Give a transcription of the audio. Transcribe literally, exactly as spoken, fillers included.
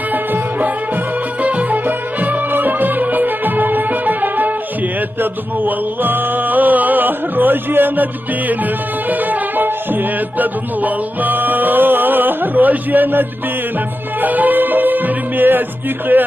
شێتە بم والله ڕۆژێ نەتبینم، شێتە بم والله ڕۆژێ نەتبینم، فرمێسکی.